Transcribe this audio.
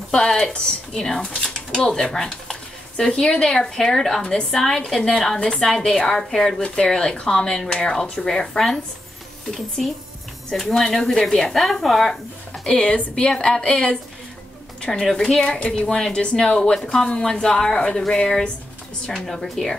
But, you know, a little different. So here they are paired on this side, and then on this side they are paired with their like common, rare, ultra rare friends. You can see. So if you want to know who their BFF is, turn it over here. If you want to just know what the common ones are or the rares, just turn it over here.